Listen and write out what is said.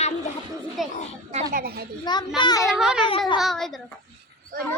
আমি দেখাচ্ছি, নামটা দেখাই দিই। নামটা দেখো, নামটা দেখো, ওই ধরো।